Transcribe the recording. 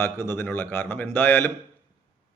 ഉണ്ടാക്കുന്നതിനുള്ള കാരണം. എന്തായാലും.